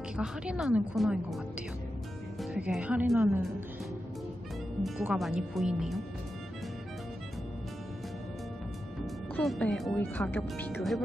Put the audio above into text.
여기가 할인하는 코너인 것 같아요. 되게 할인하는 문구가 많이 보이네요. 쿱의 오이 가격 비교해볼게요.